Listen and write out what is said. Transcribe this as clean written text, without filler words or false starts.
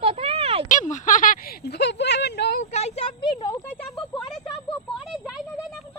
কোথায়? মা গপু, আমার নৌকায় চাপবি? নৌকায় চাপবো পরে, চাপবো পরে, যাই না যাই না এখন।